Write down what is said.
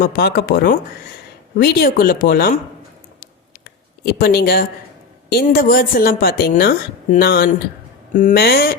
நம்ம பார்க்க போகிறோம். வீடியோக்குள்ளே போகலாம். இப்போ நீங்கள் இந்த வேர்ட்ஸ் எல்லாம் பார்த்தீங்கன்னா, நான், மே.